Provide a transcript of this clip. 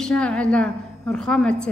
على رخامة.